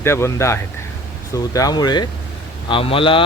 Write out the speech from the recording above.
त्या बंद आहेत. सो त्यामुळे आम्हाला.